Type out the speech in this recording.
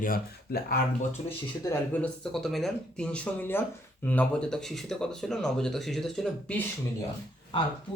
তাহলে 8 বছরের শিশুদের অ্যালভিওলাস হচ্ছে কত মিলিয়ন? 300 মিলিয়ন। নবজাতক শিশুতে কত ছিল? নবজাতক শিশুতে ছিল 20 মিলিয়ন। আর